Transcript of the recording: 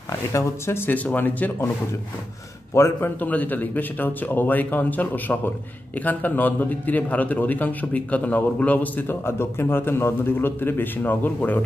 আর এটা হচ্ছে সেচ ও বাণিজ্যের অনুপযুক্ত। পরের পয়েন্ট তোমরা যেটা লিখবে সেটা হচ্ছে অববাহিকা অঞ্চল ও শহর। এখানকার নদ নদীর তীরে ভারতের অধিকাংশ বিখ্যাত নগরগুলো অবস্থিত, আর দক্ষিণ ভারতের নদ নদীগুলোর তীরে বেশি নগর গড়ে ওঠে।